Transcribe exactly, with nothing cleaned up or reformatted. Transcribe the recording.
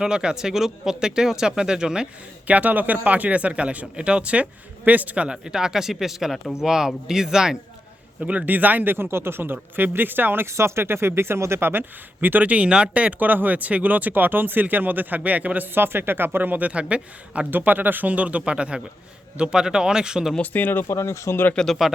Catalogue আছে, এগুলো প্রত্যেকটাই হচ্ছে আপনাদের জন্য ক্যাটালগের পার্টি ড্রেসের কালেকশন। এটা হচ্ছে পেস্ট কালার, এটা আকাশি পেস্ট কালারটা। ওয়াও, ডিজাইন, এগুলো ডিজাইন দেখুন কত সুন্দর। ফেব্রিক্সটা অনেক সফট একটা ফেব্রিক্সের মধ্যে পাবেন। ভিতরে যে ইনারটা এড করা হয়েছে এগুলো হচ্ছে কটন সিল্কের মধ্যে থাকবে, একেবারে সফট একটা কাপড়ের মধ্যে থাকবে। আর দোপাটাটা সুন্দর দোপাটা থাকবে, দোপাটাটা অনেক সুন্দর, মসলিনের উপর অনেক সুন্দর একটা দোপাটা।